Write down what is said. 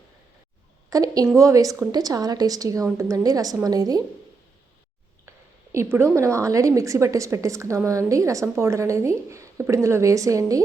కానీ ఇంగువ వేసుకుంటే చాలా టేస్టీగా ఉంటుందండి రసం అనేది. ఇప్పుడు మనం ఆల్రెడీ మిక్సీ పట్టేసి పెట్టేసుకున్నామండి రసం పౌడర్ అనేది. ఇప్పుడు ఇందులో వేసేయండి.